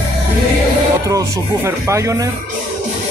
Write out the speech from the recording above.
Otro subwoofer Pioneer.